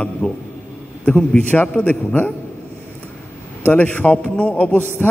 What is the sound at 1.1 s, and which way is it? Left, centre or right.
Speech, left.